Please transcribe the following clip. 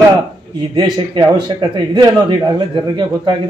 ಈ ದೇಶಕ್ಕೆ ಅವಶ್ಯಕತೆ ಇದೆ ಅನ್ನೋದು ಈಗಾಗಲೇ ಜನರಿಗೆ ಗೊತ್ತಾಗಿದೆ.